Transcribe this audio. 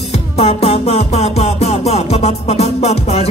빠빠빠빠빠빠빠빠빠빠빠빠.